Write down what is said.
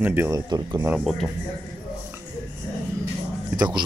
Белое только на работу. И так уже.